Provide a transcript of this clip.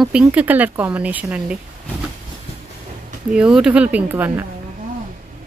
Pink colour combination అండి, beautiful pink one.